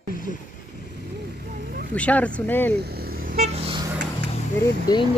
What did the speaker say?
ಹುಷಾರು ಸುನೇಲ್, very danger.